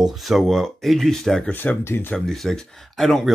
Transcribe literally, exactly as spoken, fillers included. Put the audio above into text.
So uh, A G Stacker, seventeen seventy-six. I don't really.